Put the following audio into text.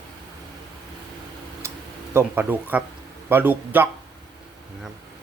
ต้มปลาดุกครับปลาดุกยอก นะครับ